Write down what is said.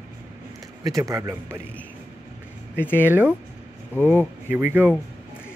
What's the problem, buddy? Say hello? Oh, here we go.